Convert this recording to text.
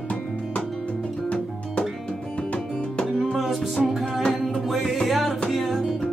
There must be some kind of way out of here.